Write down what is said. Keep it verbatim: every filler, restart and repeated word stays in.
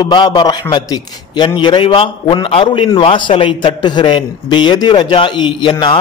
பாப ரஹ்மதிக், என் இறைவா உன் அருளின் வாசலை தட்டுகிறேன். பியதி ரஜாஇ, என்